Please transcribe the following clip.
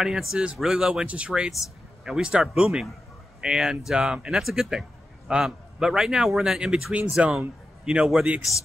Refinances, really low interest rates, and we start booming. And that's a good thing. But right now we're in that in-between zone, you know, where the